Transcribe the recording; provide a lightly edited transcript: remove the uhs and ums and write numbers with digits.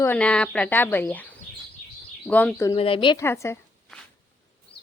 અને આપણા ટાબરિયા ગમતું બધા બેઠા છે.